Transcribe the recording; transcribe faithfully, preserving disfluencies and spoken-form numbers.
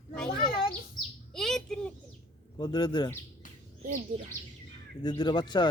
কত দূরে দূরে? এই দূরে। দূরে বাচ্চা।